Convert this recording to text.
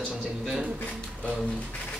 전쟁이든.